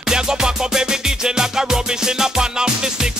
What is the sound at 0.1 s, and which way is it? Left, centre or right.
Music, right.